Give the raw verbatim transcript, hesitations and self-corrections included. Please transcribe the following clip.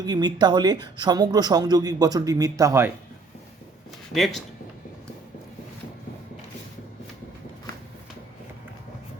মিথ্যা হলে সমগ্র সংযোগী বচনটি মিথ্যা হয়। নেক্সট।